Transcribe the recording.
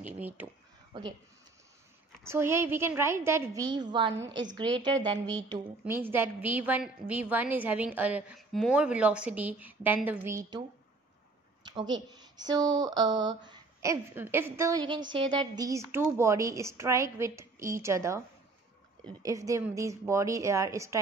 V2. Okay, so here we can write that V1 is greater than V2, means that V1 is having a more velocity than the V2. Okay, so if the you can say that these two body strike with each other, if these body are strike.